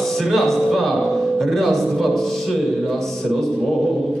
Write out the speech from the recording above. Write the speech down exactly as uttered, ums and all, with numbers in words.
Raz, dwa, raz, dwa, trzy, raz, raz, dwa.